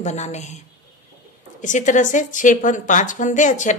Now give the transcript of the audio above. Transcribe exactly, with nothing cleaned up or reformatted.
बनाने हैं। इसी तरह से छह फंद, पांच फंदे और छह।